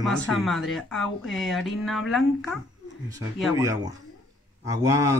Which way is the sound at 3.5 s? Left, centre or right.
Centre.